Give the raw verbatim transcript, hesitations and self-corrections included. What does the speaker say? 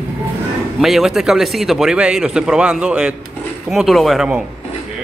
Me llegó este cablecito por eBay, lo estoy probando. Eh, ¿Cómo tú lo ves, Ramón?